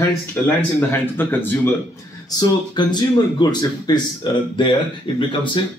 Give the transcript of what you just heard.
lands in the hands of the consumer. So consumer goods, if it is there, it becomes a